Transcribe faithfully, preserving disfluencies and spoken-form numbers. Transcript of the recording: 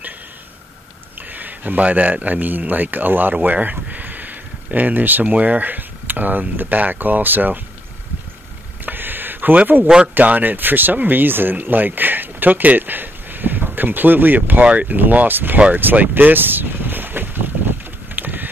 And by that I mean like a lot of wear. And there's some wear on the back also. Whoever worked on it, for some reason, like, took it completely apart and lost parts. Like this.